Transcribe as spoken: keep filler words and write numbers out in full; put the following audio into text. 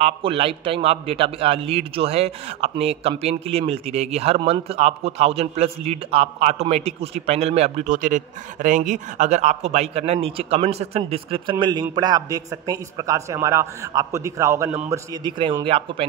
आपको life time आप data lead जो है अपने कंपेन के लिए मिलती रहेगी। हर मंथ आपको thousand plus lead आप ऑटोमेटिक उसी पैनल में अपडेट होते रह, रहेंगी। अगर आपको बाई करना है, नीचे comment section description में लिंक पड़ा है, आप देख सकते हैं। इस प्रकार से हमारा आपको दिख रहा होगा, नंबर्स ये दिख रहे होंगे आपको।